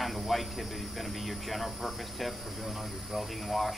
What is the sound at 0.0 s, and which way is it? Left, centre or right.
Speech, centre.